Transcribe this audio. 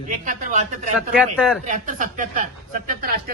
71, 72, 73. 77. 73, 77, 77.